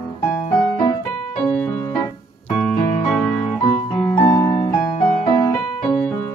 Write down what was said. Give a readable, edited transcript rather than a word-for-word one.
(no speech)